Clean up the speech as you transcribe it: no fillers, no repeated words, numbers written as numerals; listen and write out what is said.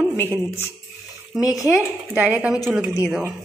মেখে নিচ্ছি, মেখে ডাইরেক্ট আমি চুলোতে দিয়ে দেবো।